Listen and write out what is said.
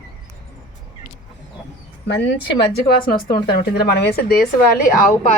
మంచి మజ్జిగ వాసన వస్తూ ఉంటుంది అనమాట. ఇందులో మనం వేసే దేశవాళీ ఆవు పాలు.